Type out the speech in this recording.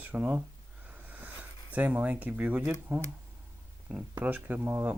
Воно цей маленький бігуді, ну, трошки.